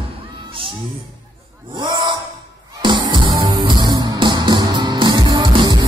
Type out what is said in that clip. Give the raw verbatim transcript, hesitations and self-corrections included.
She. Whoa.